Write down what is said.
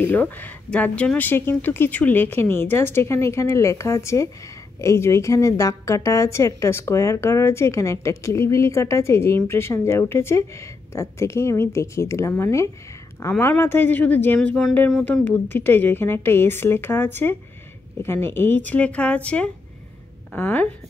যার জন্য সে কিন্তু কিছু লেখেনি, জাস্ট এখানে এখানে লেখা আছে, এই যে এইখানে দাগ কাটা আছে, একটা স্কোয়ার করা আছে, এখানে একটা কিলিবিলি কাটা আছে, এই যে ইমপ্রেশন যা উঠেছে তার থেকেই আমি দেখিয়ে দিলাম। মানে আমার মাথায় যে শুধু জেমস বন্ডের মতন বুদ্ধিটাই, যে এখানে একটা এস লেখা আছে, এখানে এইচ লেখা আছে, আর